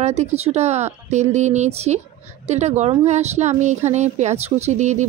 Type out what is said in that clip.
কড়াতে কিছুটা তেল দিয়ে নিয়েছি। তেলটা গরম হয়ে আসলে আমি এখানে পেঁয়াজ কুচি দিয়ে দিব।